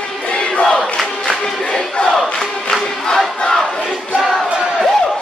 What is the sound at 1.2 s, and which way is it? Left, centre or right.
Battle cry, left.